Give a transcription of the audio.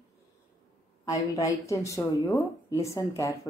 I will write and show you. Listen carefully.